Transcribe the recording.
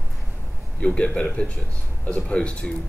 you'll get better pictures, as opposed to